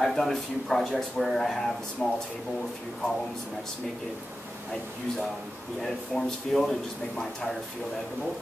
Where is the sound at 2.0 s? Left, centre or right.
Left.